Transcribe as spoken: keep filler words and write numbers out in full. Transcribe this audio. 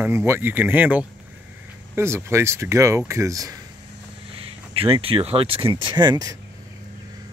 On what you can handle, this is a place to go 'cause drink to your heart's content.